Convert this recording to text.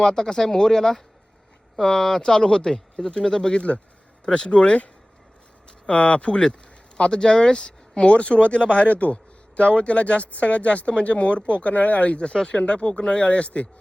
आता कसं आहे, मोहर याला चालू होते. हे जर तुम्ही आता बघितलं तर असे डोळे फुगलेत. आता ज्यावेळेस मोहर सुरुवातीला बाहेर येतो त्यावेळेस त्याला जास्त, सगळ्यात जास्त म्हणजे मोहर पोखरणारी अळी, जसं शेंडा पोखरणारी अळी असते.